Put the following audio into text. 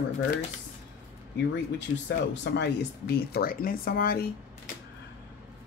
Reverse. You reap what you sow. Somebody is being threatening somebody.